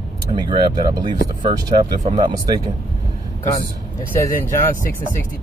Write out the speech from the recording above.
Let me grab that. I believe it's the first chapter, if I'm not mistaken. It says in John 6:63.